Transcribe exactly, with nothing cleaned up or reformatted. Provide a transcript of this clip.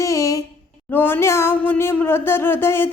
लोण्याहुनी मृद हृदय.